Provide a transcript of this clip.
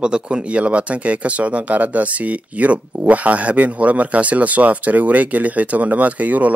2020-ka ee ka socdan qaaradaasi Yurub. Waxaa habeen hore markaasi lasoo afjaray wareega 16 dhamaadka Euro.